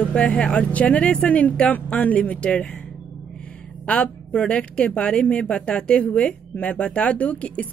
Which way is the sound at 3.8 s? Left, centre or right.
Left.